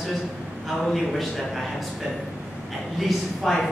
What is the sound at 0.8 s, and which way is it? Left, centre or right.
Speech, centre.